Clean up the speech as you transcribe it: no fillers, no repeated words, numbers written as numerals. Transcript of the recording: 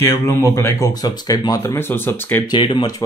కేవలం ఒక లైక్, ఒక సబ్స్క్రైబ్ మాత్రమే. సో సబ్స్క్రైబ్ చేయడం మర్చిపో.